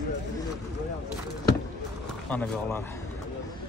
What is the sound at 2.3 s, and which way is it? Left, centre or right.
Speech, centre.